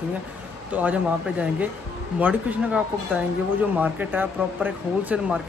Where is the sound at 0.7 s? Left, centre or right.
Centre.